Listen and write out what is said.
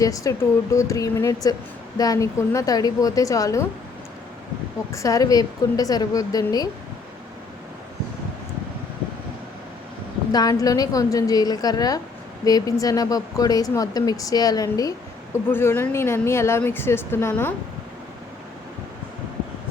Just 2 to 3 minutes దానికి ఉన్న తడిపోతే చాలు. ఒకసారి వేపుకుంటే సరిపోద్దండి. దాంట్లోనే కొంచెం జీలకర్ర, వేపిన శనగపప్పు కూడా వేసి మొత్తం మిక్స్ చేయాలండి. ఇప్పుడు చూడండి నేను అన్నీ ఎలా మిక్స్ చేస్తున్నానో.